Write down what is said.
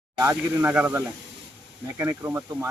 ಯಾದಗಿರಿ ನಗರದಲ್ಲೇ ಮೆಕ್ಯಾನಿಕರು ಮತ್ತು.